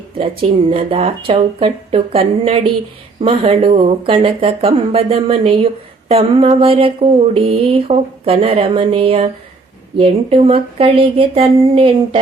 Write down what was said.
ಚಿನ್ನದ ಚೌಕಟ್ಟು ಕನ್ನಡಿ ಮಹಳು ಕನಕ ಕಂಬದ ಮನೆಯು ತಮ್ಮವರ ಕೂಡಿ ಹೊಕ್ಕನರಮನೆಯ. ಎಂಟು ಮಕ್ಕಳಿಗೆ ತನ್ನೆಂಟ.